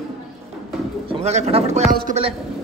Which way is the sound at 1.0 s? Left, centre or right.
Centre.